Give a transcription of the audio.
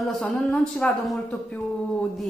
Non lo so, non ci vado molto più di.